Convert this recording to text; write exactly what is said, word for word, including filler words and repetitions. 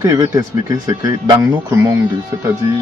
Ce que je vais t'expliquer, c'est que dans notre monde, c'est-à-dire.